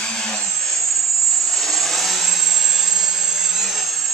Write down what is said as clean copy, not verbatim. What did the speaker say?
(no speech)